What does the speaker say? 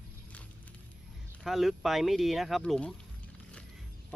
ถ้าลึกไปไม่ดีนะครับ หลุม